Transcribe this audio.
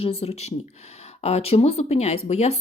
Зручні. Чому зупиняюсь? Бо я